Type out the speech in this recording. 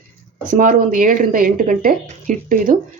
ಸುಮಾರು ಒಂದು 7ರಿಂದ 8 ಗಂಟೆ ಹಿಟ್ಟು ಇದು.